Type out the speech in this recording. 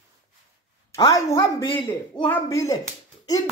Hayi, uhambile, uhambile.